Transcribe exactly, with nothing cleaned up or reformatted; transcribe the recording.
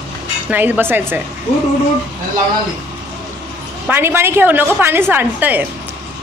नाही बसायचंय. उठ उठ उठ, लावणार नाही. पाणी पाणी खेळू नको, पाणी सांडतंय.